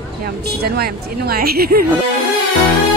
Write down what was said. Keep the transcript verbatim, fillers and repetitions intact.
ꯌꯥꯝ season one ꯌꯥꯝ ꯊꯤ ꯅꯨꯡꯉꯥꯏ꯫